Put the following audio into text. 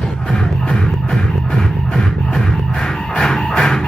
(no speech)